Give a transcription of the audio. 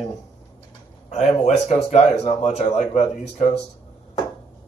I am a West Coast guy. There's not much I like about the East Coast.